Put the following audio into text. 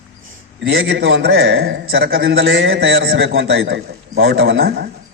ಇದು ಹೇಗಿತ್ತು ಅಂದ್ರೆ ಚರಕದಿಂದಲೇ ತಯಾರಿಸಬೇಕು ಅಂತ ಇತ್ತು ಬಾವುಟವನ್ನ.